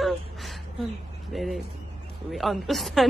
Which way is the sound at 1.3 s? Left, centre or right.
Centre.